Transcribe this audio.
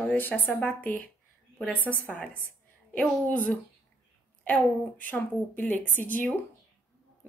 Não deixar se abater por essas falhas. Eu uso o shampoo Pilexil.